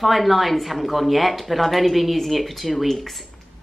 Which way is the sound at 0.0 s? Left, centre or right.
Centre.